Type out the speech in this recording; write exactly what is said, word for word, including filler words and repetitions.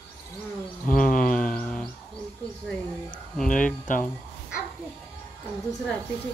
हम्म। बिल्कुल सही। एकदम। अब दूसरा पीछे।